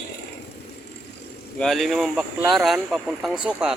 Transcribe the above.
Galing naman Baclaran papuntang Sucat.